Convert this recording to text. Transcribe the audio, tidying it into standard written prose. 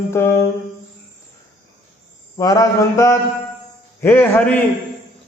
महाराज म्हणतात, हे हरी.